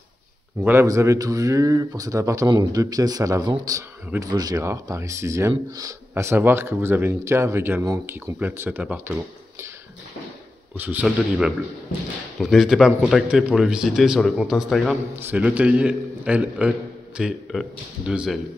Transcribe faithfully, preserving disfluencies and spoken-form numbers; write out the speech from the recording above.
Donc voilà, vous avez tout vu pour cet appartement, donc deux pièces à la vente, rue de Vaugirard, Paris sixième. À savoir que vous avez une cave également qui complète cet appartement au sous-sol de l'immeuble. Donc n'hésitez pas à me contacter pour le visiter sur le compte Instagram, c'est Letellier, L E T E deux L.